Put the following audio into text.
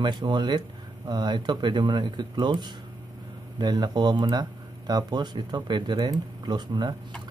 Mo ulit. Ito, pwede mo na i-close dahil nakuha mo na. Tapos, ito, pwede rin. Close mo na.